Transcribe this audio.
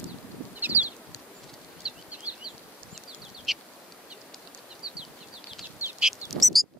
(no speech)